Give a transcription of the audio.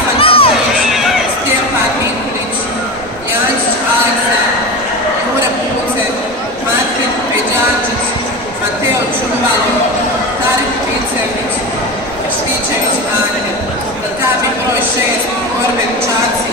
Čuković, Stjepan Mikulić, Jančić Aleksa, Jure Puce, Martin Peđančić, Mateo Čuvalo, Tarik Bicević, Štičević Ante. Tatami broj 6, Korben Čaci.